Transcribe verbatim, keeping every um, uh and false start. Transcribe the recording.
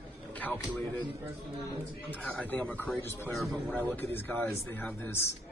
Calculated. I think I'm a courageous player, but when I look at these guys, they have this.